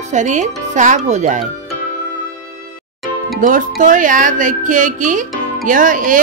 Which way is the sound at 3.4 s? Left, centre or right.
Right.